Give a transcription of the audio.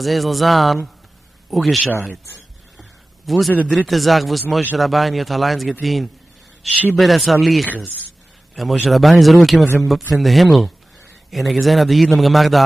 ער זאל זיין אפגעשיידט. וואס איז די דריטע זאך וואס משה רבינו האט אליינס געטון? שיבר את הלוחות. ווען משה רבינו איז אראפגעקומען פון די הימל און ער האט געזען אז די אידן האבן געמאכט די.